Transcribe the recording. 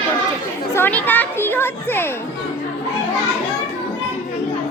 সোনিকা, কি হচ্ছে?